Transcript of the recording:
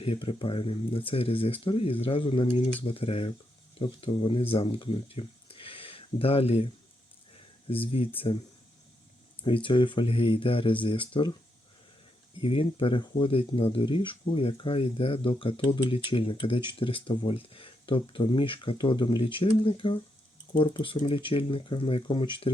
Припаяний на цей резистор і зразу на мінус батарейок. Тобто вони замкнуті. Далі звідси від цієї фольги йде резистор, і він переходить на доріжку, яка йде до катоду лічильника, де 400 вольт. Тобто між катодом лічильника, корпусом лічильника, на якому 400